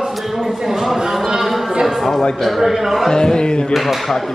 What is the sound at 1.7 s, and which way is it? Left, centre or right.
Speech, right.